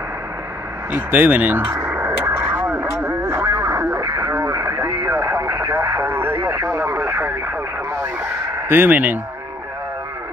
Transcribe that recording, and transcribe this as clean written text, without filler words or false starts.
He's booming in. Thanks, Jeff, and yes, your number is fairly close to mine. Booming in.